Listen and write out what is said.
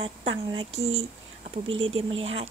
Datang lagi apabila dia melihat.